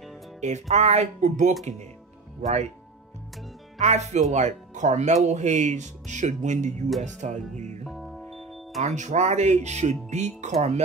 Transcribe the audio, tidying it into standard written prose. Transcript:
If I were booking it, right, I feel like Carmelo Hayes should win the U.S. title here. Andrade should beat Carmelo.